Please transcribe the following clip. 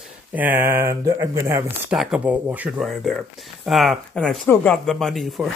And I'm going to have a stackable washer dryer there. And I've still got the money for